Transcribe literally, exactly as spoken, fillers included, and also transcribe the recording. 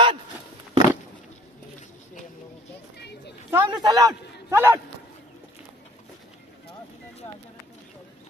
सामने salute salute.